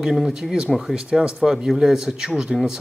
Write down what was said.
Нативизма христианство объявляется чуждой.